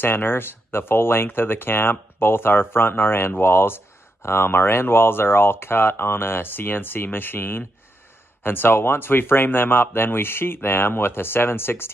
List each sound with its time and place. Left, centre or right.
0.0 s speech: left